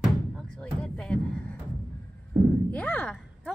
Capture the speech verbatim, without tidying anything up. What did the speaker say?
That looks really good, babe. Yeah. That